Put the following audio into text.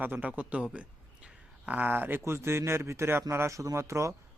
সাধনটা করতে হবে। আর 21 দিনের ভিতরে আপনারা শুধুমাত্র